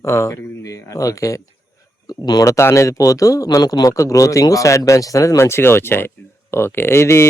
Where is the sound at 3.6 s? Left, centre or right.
Left.